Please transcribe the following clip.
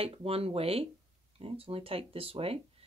One way. Okay, it's only tight this way.